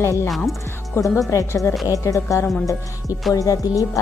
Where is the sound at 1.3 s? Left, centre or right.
Left.